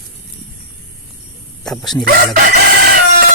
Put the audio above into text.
Tapos nilalagay ko.